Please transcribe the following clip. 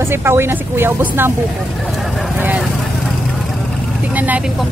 Kasi pauwi na si Kuya, ubos na ang buko. Ayan. Tignan natin kung